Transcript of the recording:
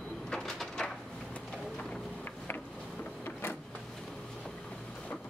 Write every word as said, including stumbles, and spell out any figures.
(no speech)